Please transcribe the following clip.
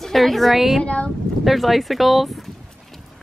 There's rain. There's icicles.